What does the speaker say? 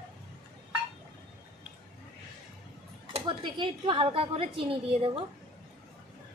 উপর থেকে একটু হালকা করে চিনি দিয়ে দেবো।